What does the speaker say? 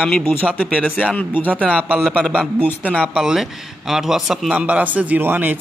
আমি বুঝাতে পেরেছি। আর বুঝাতে না পারলে পারে বা বুঝতে না পারলে আমার হোয়াটসঅ্যাপ নাম্বার আছে 018।